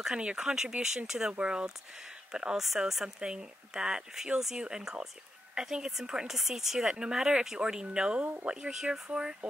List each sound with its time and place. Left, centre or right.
0.2 s speech: centre